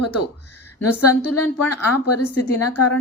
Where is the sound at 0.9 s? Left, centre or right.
Left.